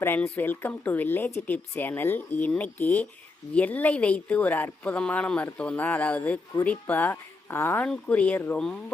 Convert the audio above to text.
Friends, welcome to village tips channel. இன்னைக்கு எல்லை வைத்து ஒரு அற்புதமான மருத்துவம் தான். அதாவது குறிப்பாக ஆண்குறிய ரொம்ப